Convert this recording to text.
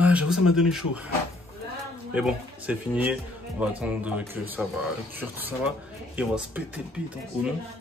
Ah, j'avoue, ça m'a donné chaud. Mais bon, c'est fini. On va attendre que ça va cuire tout ça là. Et on va se péter le bide, hein, ou non?